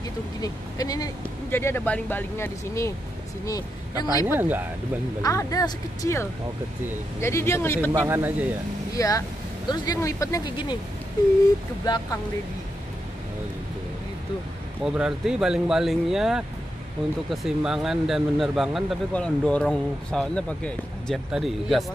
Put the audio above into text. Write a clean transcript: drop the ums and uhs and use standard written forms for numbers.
Gitu gini. Kan ini jadi ada baling-balingnya di sini, sini. Dia ngelipet. Katanya nggak ada baling-baling. Ada sekecil. Oh, kecil. Jadi dia Untuk ngelipetnya keseimbangan aja ya. Iya. Terus dia ngelipetnya kayak gini. Tit, ke belakang Dedi. Oh gitu. Gitu. Oh, berarti baling-balingnya untuk keseimbangan dan penerbangan, tapi kalau dorong pesawatnya pakai jet tadi, Iya, gas.